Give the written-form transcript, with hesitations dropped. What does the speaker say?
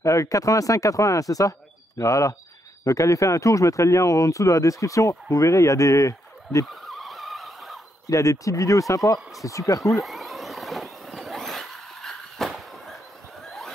85 81, c'est ça? Voilà. Donc allez faire un tour, je mettrai le lien en dessous dans la description. Vous verrez, il y a des petites vidéos sympas, c'est super cool.